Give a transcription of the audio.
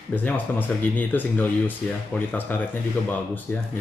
Biasanya masker-masker gini itu single use ya, kualitas karetnya juga bagus ya.